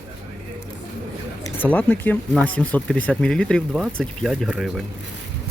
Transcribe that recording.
Салатники на 750 мл 25 гривень.